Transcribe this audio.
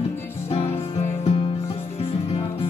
Un desastre, esto es una.